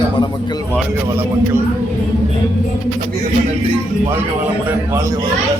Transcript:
மணமக்கள் வாழ்க வளமக்கள். தம்பி ரொம்ப நன்றி. வாழ்க வளமுடன், வாழ்க வளமுடன்.